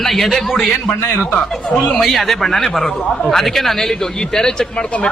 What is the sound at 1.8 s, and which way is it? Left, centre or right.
A man's voice, centre.